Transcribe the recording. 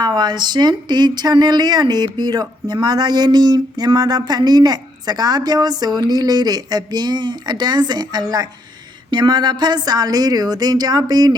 ပါရှင်။ဒီ channel လေးကနေပြီးတော့မြန်မာစာရေးနည်းမြန်မာစာဖတ်နည်းနဲ့စကားပြောဆိုနည်းလေးတွေအပြင်အတန်းစဉ်အလိုက်မြန်မာစာဖတ်စာလေးတွေကိုသင်ကြားပေးနေ။